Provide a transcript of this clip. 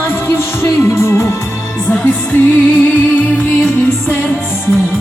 Батьківщину захисти вірним серцем.